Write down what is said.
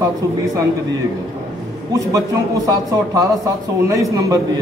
720 अंक दिए गए, कुछ बच्चों को 718, 719 नंबर दिए।